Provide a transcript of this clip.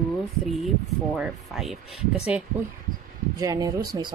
2, 3, 4, 5. Kasi, uy, generous, may